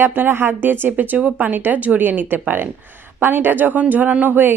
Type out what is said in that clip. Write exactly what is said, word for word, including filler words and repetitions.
আপনারা হাত দিয়ে চেপে চেপে পানিটা ঝরিয়ে নিতে পারেন। পানিটা যখন ঝরানো হয়ে